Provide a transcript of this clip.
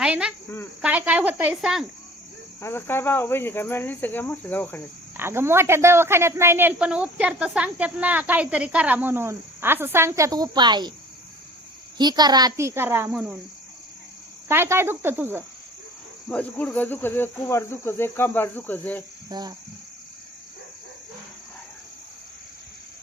आहे ना? काय काय होतंय सांग. आता काय भावा बहिणी काय मला नाही काय मोठ्या दवाखान्यात. अगं मोठ्या दवाखान्यात नाही नेल, पण उपचार तर सांगतात ना, काहीतरी करा म्हणून. असं सांगतात उपाय, ही करा ती करा म्हणून. काय काय दुखतं तुझं? माझं गुडघा दुखत आहे, कुबार दुखत आहे, कंबार दुखत आहे. हा.